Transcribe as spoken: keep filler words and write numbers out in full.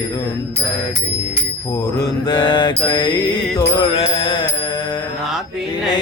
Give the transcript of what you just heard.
இருந்தடி பொருந்த கை தோழ. நாப்பினை.